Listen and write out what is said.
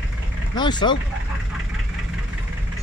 Nice though.